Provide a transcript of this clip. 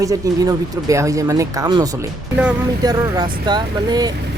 হৈ যায়, 3 দিনৰ ভিতৰত বেয়া হৈ যায়, মানে কাম নচলে। কিলোমিটাৰৰ ৰাস্তা মানে।